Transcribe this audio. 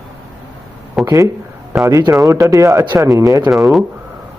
Okay ဒါဒီကျွန်တော်တို့တတိယအချက်အနေနဲ့ကျွန်တော်တို့။